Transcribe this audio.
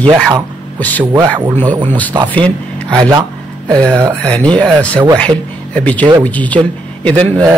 السياحة والسواح والمصطافين على يعني سواحل بجاية وجيجل. إذن.